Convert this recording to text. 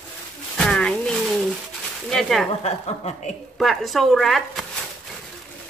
Nah, ini nih. Ini ada bakso urat.